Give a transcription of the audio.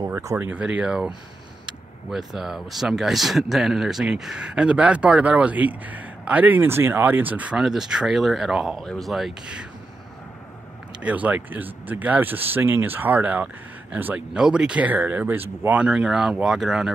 Recording a video with some guy sitting down and they're singing. And the bad part about it was I didn't even see an audience in front of this trailer at all. The guy was just singing his heart out, and it was like nobody cared. Everybody's wandering around, walking around.